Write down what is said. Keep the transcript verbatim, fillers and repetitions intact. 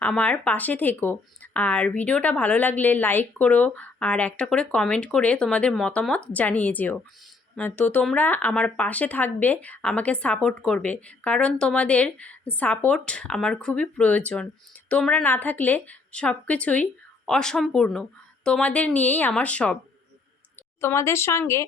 আমার পাশে থেকো। আর ভিডিওটা ভালো লাগলে লাইক করো আর একটা করে কমেন্ট করে তোমাদের মতামত জানিয়ে যেও। তো তোমরা আমার পাশে থাকবে, আমাকে সাপোর্ট করবে, কারণ তোমাদের সাপোর্ট আমার খুবই প্রয়োজন। তোমরা না থাকলে সব কিছুই অসম্পূর্ণ। তোমাদের নিয়েই আমার সব। তোমাদের সঙ্গে।